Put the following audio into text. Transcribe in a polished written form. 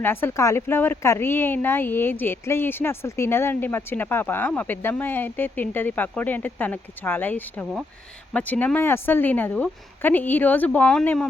అసలు cauliflower curry అయినా ఏది ఎట్లా చేసినా అసలు తినదండి మా చిన్న పాప. మా పెద్దమ్మాయి అయితే తింటుంది, పకోడీ అంటే తనకి చాలా ఇష్టము. మా చిన్నమ్మాయి అస్సలు తినదు. కానీ ఈరోజు బాగున్నాయి.